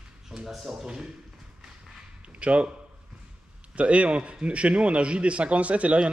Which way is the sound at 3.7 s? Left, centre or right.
Right.